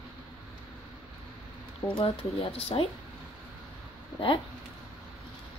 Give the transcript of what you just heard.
Over to the other side. That.